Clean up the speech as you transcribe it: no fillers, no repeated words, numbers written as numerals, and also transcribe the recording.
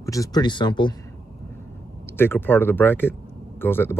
Which is pretty simple. Thicker part of the bracket goes at the